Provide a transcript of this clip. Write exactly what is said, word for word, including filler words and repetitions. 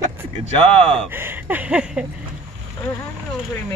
Good job.